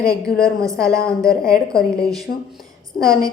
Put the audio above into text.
Regular મસાલા અંદર add કરી લઈશું અને.